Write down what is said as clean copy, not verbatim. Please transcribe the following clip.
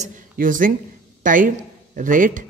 Using time rate.